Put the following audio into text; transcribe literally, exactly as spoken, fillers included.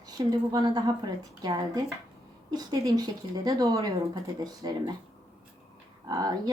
Şimdi bu bana daha pratik geldi. İstediğim şekilde de doğruyorum patateslerimi.